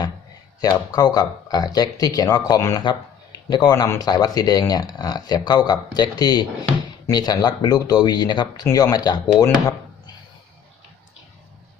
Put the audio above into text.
เสียบเข้ากับแจ็คที่เขียนว่าคอมนะครับ แล้วก็นำสายวัดสีแดงเนี่ยเสียบเข้ากับแจ็คที่ มีสัญลักษณ์เป็นรูปตัว V นะครับ ซึ่งย่อมาจากโวลต์นะครับ